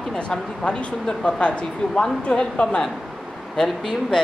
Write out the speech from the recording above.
কিনা। স্বামীজির ভারী সুন্দর কথা আছে, if you want to help a man, help him.